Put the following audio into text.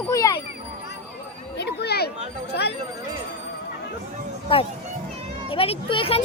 এটুকুই আয়, এটুকুই আয়, চল। এবার একটু এখান।